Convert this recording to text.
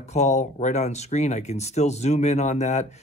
Call right on screen. I can still zoom in on that.